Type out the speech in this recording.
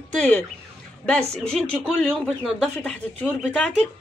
الطير. بس مش انت كل يوم بتنضفي تحت الطيور بتاعتك؟